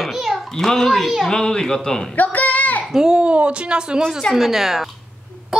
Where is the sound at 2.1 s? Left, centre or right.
Left.